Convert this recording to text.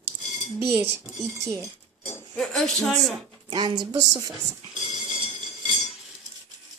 1, 2. Sayma. Yani bu 0.